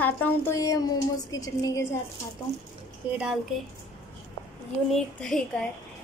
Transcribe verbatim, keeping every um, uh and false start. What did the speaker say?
खाता हूँ तो ये मोमोज़ की चटनी के साथ खाता हूँ, ये डाल के, यूनिक तरीका है।